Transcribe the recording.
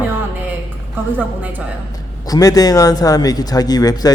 네, 거기서 보내줘요. 구매 대행하는 사람이 이렇게 자기 웹사이트.